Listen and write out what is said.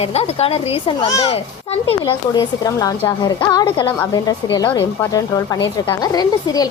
அதுக்கான ரீசன் வந்து சன் டிவில கூடிய சீக்கிரம் லான்ச் ஆக இருக்கு ஆடுகளம் அப்படின்ற சீரியல்ல ஒரு இம்பார்ட்டன்ட் ரோல் பண்ணிட்டு இருக்காங்க. ரெண்டு சீரியல்.